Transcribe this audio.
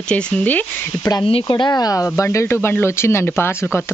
వచ్చేసింది. ఇప్పుడు అన్నీ కూడా bundle to bundle వచ్చిందండి పార్సల్, కొత్త.